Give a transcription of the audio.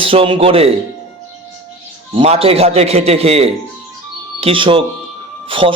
শ্রম করে মাঠে ঘাটে খেটে খেয়ে কৃষক।